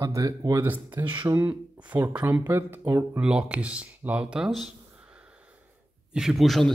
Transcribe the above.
At the weather station for Crumpet or Loki's Lighthouse. If you push on the